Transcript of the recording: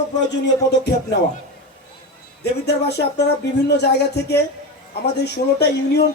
প্রয়োজনীয় পদক্ষেপ নেওয়া। দেবিদ্বারবাসী, আপনারা বিভিন্ন জায়গা থেকে আমাদের 16টা ইউনিয়ন।